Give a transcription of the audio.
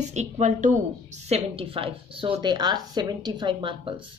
Is equal to 75. So they are 75 marbles.